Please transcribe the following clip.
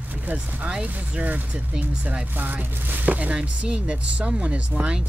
Because I deserve the things that I buy. And I'm seeing that someone is lying.